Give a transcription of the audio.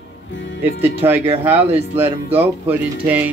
If the tiger hollers, let him go, Puddin' Tane.